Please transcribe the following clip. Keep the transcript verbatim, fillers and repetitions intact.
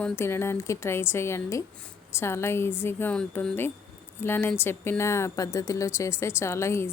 తినడానికి ట్రై చేయండి, చాలా ఈజీగా ఉంటుంది. ఇలా నేను చెప్పిన పద్ధతిలో చేస్తే చాలా ఈజీ.